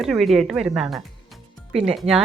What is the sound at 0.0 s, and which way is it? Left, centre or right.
A woman's voice, centre.